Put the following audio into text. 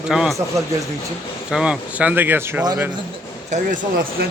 Tamam. Esnaflar gezdiği için. Tamam. Sen de gez şöyle beni. Mahallemizin terbiyesi olarak sizden.